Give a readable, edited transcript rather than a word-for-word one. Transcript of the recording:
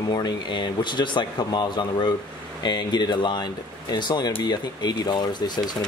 Morning, and which is just like a couple miles down the road, and get it aligned. And it's only going to be, I think, $80 they said it's going to